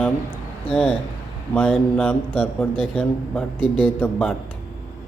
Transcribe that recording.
হ্যাঁ, মায়ের নাম, তারপর দেখেন বাড়তি date of birth.